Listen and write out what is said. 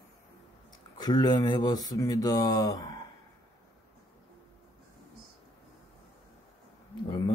클램 해봤습니다. 얼마?